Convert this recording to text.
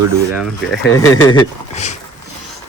വിടൂലെന്നൊക്കെ.